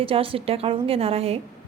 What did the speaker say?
4 शिट्ट्या काढून घेणार आहे.